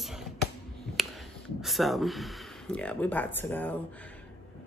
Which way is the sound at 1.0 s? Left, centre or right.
Centre.